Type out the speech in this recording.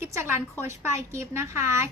กิฟจากร้านโค้ช by กิฟนะคะ